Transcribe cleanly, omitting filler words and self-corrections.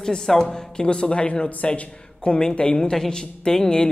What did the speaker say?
Descrição. Quem gostou do Redmi Note 7, comenta aí. Muita gente tem ele.